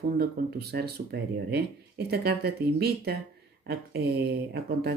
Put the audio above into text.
Con tu ser superior, ¿eh? Esta carta te invita a contactar.